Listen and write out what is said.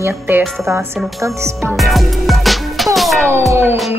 Minha testa tá nascendo tanta espinha. Bom.